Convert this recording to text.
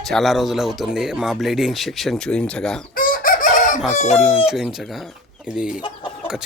చాలా రోజులు అవుతుంది మా బ్లీడింగ్ సెక్షన్ చూపించగా, మా కోడలను చూపించగా. ఇది ఒక.